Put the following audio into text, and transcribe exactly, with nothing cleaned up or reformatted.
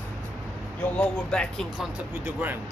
Your lower back in contact with the ground.